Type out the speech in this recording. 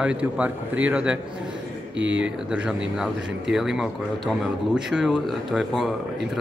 U parku prirode i državnim nadležnim tijelima koje o tome odlučuju. To je.